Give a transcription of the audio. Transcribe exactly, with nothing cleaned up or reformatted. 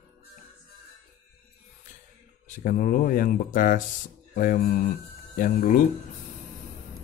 Bersihkan dulu yang bekas lem yang dulu.